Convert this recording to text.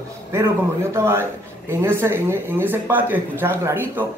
Pero como yo estaba en ese patio, escuchaba clarito.